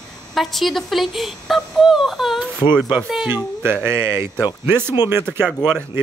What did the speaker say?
Batido, eu falei, tá porra! Foi pra fita, é, então. Nesse momento aqui agora,